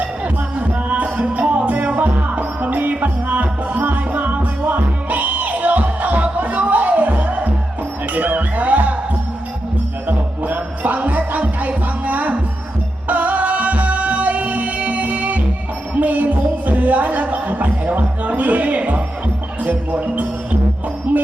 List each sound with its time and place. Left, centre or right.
0.7 s music: right
10.1 s music: right